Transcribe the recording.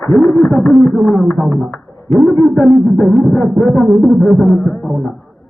ఎందుకు ఈ తప్పు చేసినామని అడుగుతా ఉన్నా. ఎందుకు ఇంత నీకు ఇంత ఈర్ష్య, కోపం, ఎందుకు ద్వేషం అని చెప్తా ఉన్నా.